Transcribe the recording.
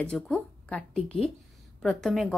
ପିଆଜକୁ କାଟିକି ପ୍ରଥମେ।